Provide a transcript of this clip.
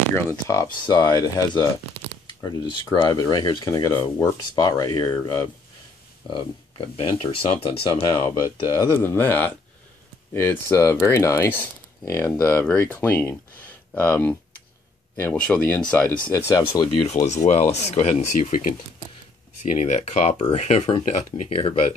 Here on the top side, it has a, hard to describe it, right here it's kind of got a warped spot right here, got bent or something somehow, but other than that, it's very nice and very clean. And we'll show the inside. It's absolutely beautiful as well. Let's go ahead and see if we can see any of that copper from down in here. But